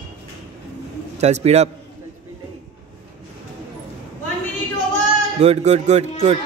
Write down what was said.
चल, speed up. 1 minute over. Good, good, good, good.